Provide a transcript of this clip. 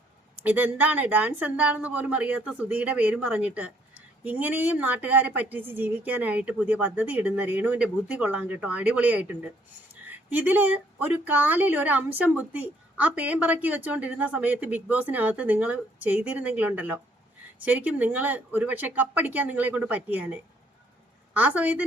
ഇതെന്താണ് ഡാൻസ് എന്താണെന്ന് പോലും അറിയാത്ത സുധിയുടെ പേരും പറഞ്ഞിട്ട് ഇങ്ങനെയും നാട്ടുകാരെ പറ്റിച്ച് ജീവിക്കാനായിട്ട് പുതിയ പദ്ധതി ഇടുന്ന രേണുവിന്റെ ബുദ്ധി കൊള്ളാം കേട്ടോ, അടിപൊളിയായിട്ടുണ്ട്. ഇതില് ഒരു കാലിൽ ഒരു അംശം ബുദ്ധി ആ പേമ്പറക്കി വെച്ചോണ്ടിരുന്ന സമയത്ത് ബിഗ് ബോസിനകത്ത് നിങ്ങൾ ചെയ്തിരുന്നെങ്കിലുണ്ടല്ലോ, ശരിക്കും നിങ്ങൾ ഒരുപക്ഷെ കപ്പടിക്കാൻ നിങ്ങളെ കൊണ്ട് പറ്റിയാനെ. ആ സമയത്ത്.